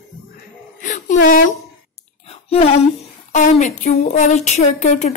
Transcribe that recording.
Mom, I'm with you. I will take care to.